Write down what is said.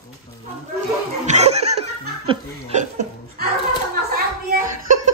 Aku masak piye?